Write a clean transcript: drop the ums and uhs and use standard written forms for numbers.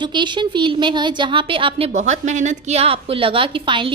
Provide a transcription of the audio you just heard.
Education field में है जहाँ पे आपने बहुत मेहनत किया, आपको लगा कि फाइनली।